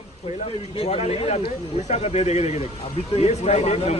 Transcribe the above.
पहला पिछवाड़ा लेके जाते हैं, उल्टा करते हैं। देखे देखे देखे, अभी तो ये स्टाइल एक।